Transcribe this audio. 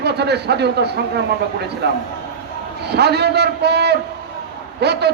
বছরের স্বাধীনতা সংগ্রাম আমরা করেছিলাম। স্বাধীনতার পর গত